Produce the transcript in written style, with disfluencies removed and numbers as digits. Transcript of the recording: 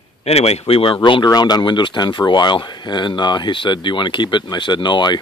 Anyway, we roamed around on Windows 10 for a while, and he said, do you want to keep it? And I said, no, I